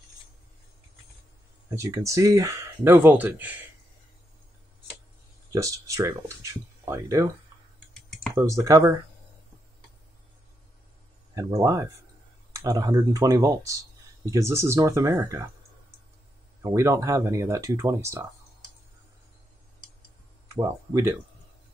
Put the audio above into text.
As you can see, no voltage. Just stray voltage. All you do, close the cover, and we're live at 120 volts, because this is North America, and we don't have any of that 220 stuff. Well, we do.